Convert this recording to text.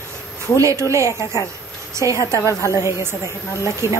ফুলে টুলে একাকার, সেই হাত আবার ভালো হয়ে গেছে। দেখেন আল্লাহ কিনা।